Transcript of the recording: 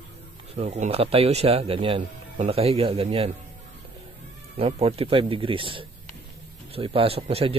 So kung nakatayo siya, ganyan. Kung nakahiga, ganyan. No, 45 degrees. So ipasok mo siya dyan.